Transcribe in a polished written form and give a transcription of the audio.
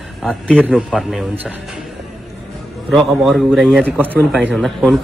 तिर्नुपर्ने हुन्छ। र अब अर्को कुरा यहाँ चाहिँ कस्तो पनि पाइन्छ भन्दा फोन।